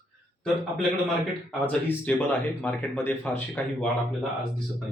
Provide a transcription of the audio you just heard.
तर आपल्याकडे मार्केट आजही स्टेबल आहे. मार्केटमध्ये फारशी काही वाढ आपल्याला आज दिसत नाही.